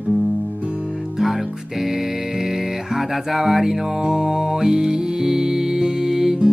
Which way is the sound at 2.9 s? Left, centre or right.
Centre.